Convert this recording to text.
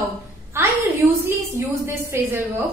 I usually use this phrasal verb.